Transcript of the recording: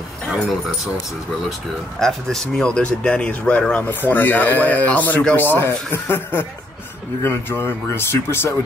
I don't know what that sauce is, but it looks good. After this meal, there's a Denny's right around the corner. That way, I'm going to go off. You're going to join me. We're going to superset with